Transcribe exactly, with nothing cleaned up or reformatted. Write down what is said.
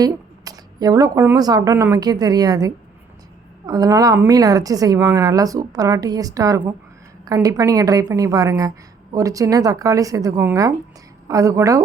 எவ்வளோ குழம்பு சாப்பிட்டோன்னு நமக்கே தெரியாது. அதனால் அம்மியில் அரைச்சி செய்வாங்க. நல்லா சூப்பராக டேஸ்ட்டாக இருக்கும். கண்டிப்பாக நீங்கள் ட்ரை பண்ணி பாருங்கள். ஒரு சின்ன தக்காளி சேர்த்துக்கோங்க. அது கூட.